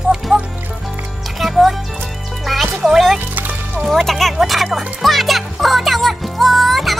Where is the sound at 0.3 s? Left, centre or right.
Right.